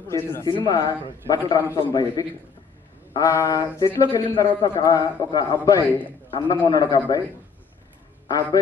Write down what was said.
చేసిన సినిమా బట్టల రామస్వామి బయోపిక్. ఆ సెట్లోకి వెళ్ళిన తర్వాత ఒక అబ్బాయి అందంగా ఉన్నాడు, ఒక అబ్బాయి. ఆ అబ్బాయి.